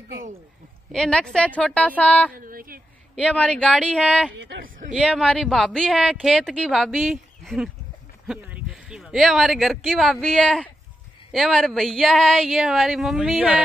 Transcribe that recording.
ये नक्श है छोटा सा, ये हमारी गाड़ी है, ये हमारी भाभी है, खेत की भाभी, ये हमारे घर की भाभी है, ये हमारे भैया है, ये हमारी मम्मी है।